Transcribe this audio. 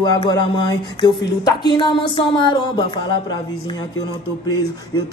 Agora, mãe, teu filho tá aqui na mansão maromba. Fala pra vizinha que eu não tô preso, eu